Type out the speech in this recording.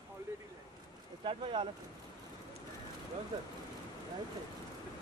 Start by all of you. Sir. Right side.